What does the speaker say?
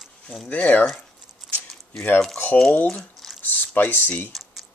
And there you have cold, spicy